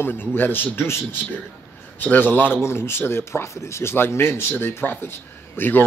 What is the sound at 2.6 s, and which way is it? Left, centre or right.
Speech, left.